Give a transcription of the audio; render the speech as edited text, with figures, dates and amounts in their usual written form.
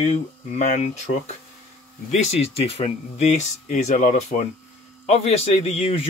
MAN truck. This is different. This is a lot of fun. Obviously, the usual.